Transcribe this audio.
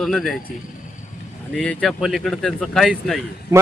द्यायची आणि याच्या पलीकडे त्यांचं काहीच नाही.